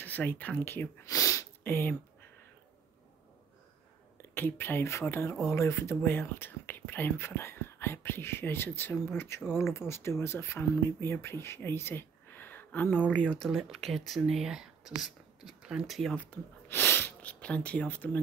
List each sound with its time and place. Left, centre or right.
0.0 s speech: left
1.0 s a sound: left
1.6 s speech: left
4.2 s speech: left
13.5 s speech: centre
16.6 s a sound: left